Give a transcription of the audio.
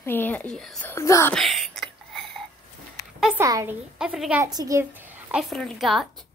Me the pink. I'm sorry, I forgot.